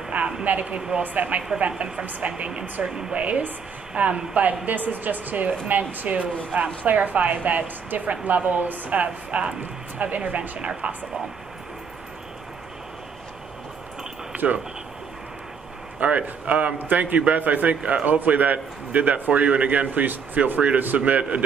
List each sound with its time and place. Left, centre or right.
0.1 s a sound: right
0.5 s a woman's voice: right
1.7 s a woman's voice: right
2.0 s a man's voice: right
2.3 s a woman's voice: right
2.8 s a woman's voice: centre
3.2 s a woman's voice: right
4.4 s a man's voice: right
14.3 s a sound: right
16.0 s a woman's voice: right
16.7 s a man's voice: right
17.0 s a man's voice: right